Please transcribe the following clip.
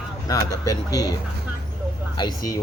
น่าจะเป็นที่ ICU.